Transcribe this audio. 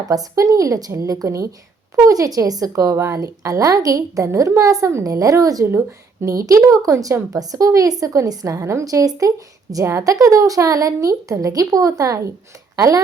పసుపు నీళ్ళు చల్లుకుని పూజ చేసుకోవాలి. అలాగే ధనుర్మాసం నెల రోజులు నీటిలో కొంచెం పసుపు వేసుకొని స్నానం చేస్తే జాతక దోషాలన్నీ తొలగిపోతాయి. అలా.